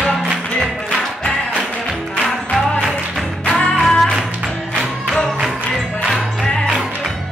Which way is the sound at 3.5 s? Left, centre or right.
Centre.